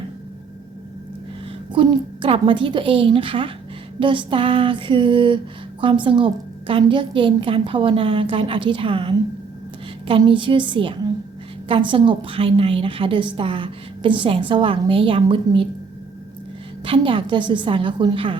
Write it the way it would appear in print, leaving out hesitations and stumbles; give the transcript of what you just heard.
คุณกลับมาที่ตัวเองนะคะ The Star คือความสงบ การเยือกเย็น การภาวนา การอธิษฐาน การมีชื่อเสียง การสงบภายในนะคะ The Star เป็นแสงสว่างแม้ยามมืดมิด ท่านอยากจะสื่อสารกับคุณค่ะ